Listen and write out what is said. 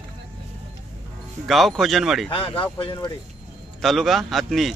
गाव खोजनवाडी. हा, गाव खोजनवाडी. तालुका अथणी.